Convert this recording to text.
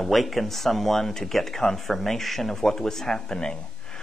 Awaken someone to get confirmation of what was happening.